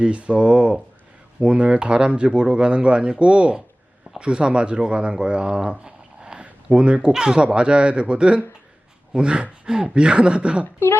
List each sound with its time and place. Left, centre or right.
0.0 s speech: right